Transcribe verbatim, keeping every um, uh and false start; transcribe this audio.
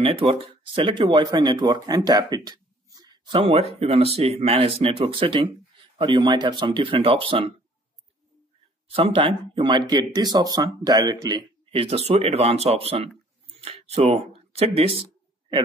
Network, select your Wi-Fi network and tap it. Somewhere you're gonna see manage network setting, or you might have some different option. Sometime you might get this option directly. It's the show advanced option. So check this.